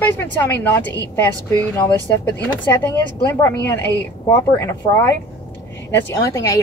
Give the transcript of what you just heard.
Everybody's been telling me not to eat fast food and all this stuff, but you know the sad thing is, Glenn brought me in a Whopper and a fry, and that's the only thing I ate.